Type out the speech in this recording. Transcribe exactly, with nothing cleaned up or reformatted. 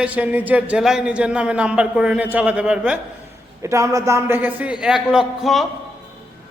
সে নিজের জেলায় নিজের নামে নাম্বার করে নিয়ে চালাতে পারবে। এটা আমরা দাম রেখেছি এক লক্ষ।